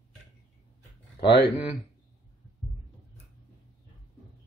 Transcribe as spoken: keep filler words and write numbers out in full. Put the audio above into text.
Tighten.